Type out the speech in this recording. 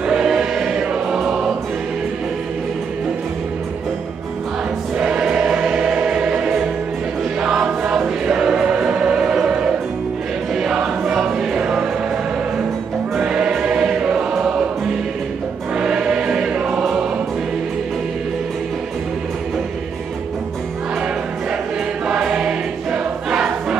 Cradle me. I'm safe in the arms of the earth, in the arms of the earth. Cradle me, cradle me. I am protected by angels, that's